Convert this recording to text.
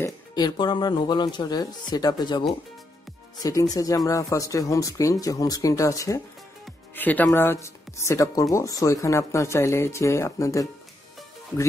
এরপর আমরা Nova লঞ্চারের set আপে যাব। সেটিংসে যে আমরা ফার্স্টে হোম স্ক্রিন, যে হোম স্ক্রিনটা আছে সেটা আমরা সেট আপ করবো। সো এখানে আপনার চাইলে যে আপনাদের